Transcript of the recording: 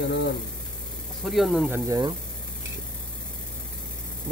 소리 없는 전쟁.